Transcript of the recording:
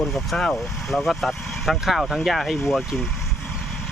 นกับข้าว เราก็ตัดทั้งข้าวทั้งหญ้าให้วัวกิน